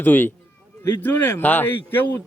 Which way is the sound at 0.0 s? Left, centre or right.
Left.